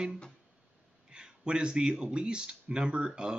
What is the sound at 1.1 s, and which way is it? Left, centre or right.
Speech, right.